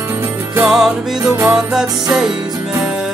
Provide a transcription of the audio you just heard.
You're gonna be the one that saves me.